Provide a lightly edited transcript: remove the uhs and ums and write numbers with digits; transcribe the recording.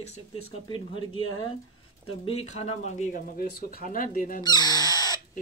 देख सकते हैं इसका पेट भर गया है, तब भी खाना मांगेगा, मगर इसको खाना देना नहीं है।